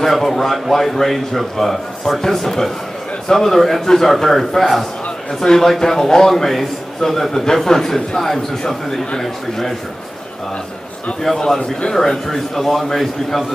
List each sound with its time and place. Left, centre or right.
0.0 s a man's voice: centre
5.4 s a man's voice: centre
11.3 s a man's voice: centre